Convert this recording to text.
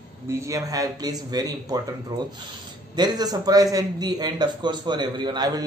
BGM plays a very important role. There is a surprise at the end, of course, for everyone. I will